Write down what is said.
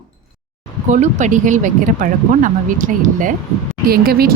கொலுப்படிகள் வைக்கிற பழக்கம் நம்ம வீட்டில் இல்லை. எங்கள் வீட்டில்.